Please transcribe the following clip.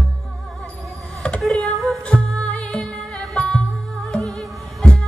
รถไฟแล่นไป